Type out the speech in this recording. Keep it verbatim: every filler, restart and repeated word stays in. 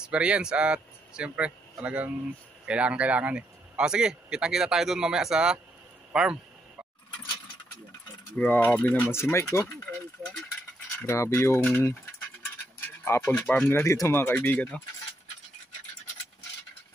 Experience at siyempre talagang kailangan-kailangan eh. Ah, sige, kitang-kita tayo doon mamaya sa farm. Grabe naman si Mike oh. Grabe yung apple farm nila dito mga kaibigan oh.